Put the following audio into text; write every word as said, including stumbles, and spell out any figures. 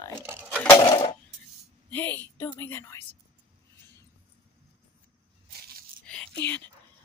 Hey, don't make that noise. And.